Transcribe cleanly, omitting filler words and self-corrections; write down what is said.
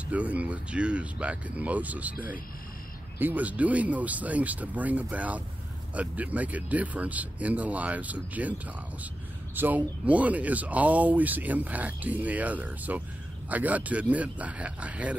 Doing with Jews back in Moses' day. He was doing those things to bring about, make a difference in the lives of Gentiles. So one is always impacting the other. So I got to admit I had